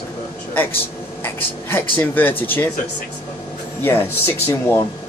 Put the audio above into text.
Hex inverter chip. So 6 in 1. Yeah, 6 in 1.